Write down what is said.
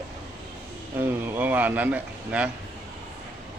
เออประมาณนั้นนะนะ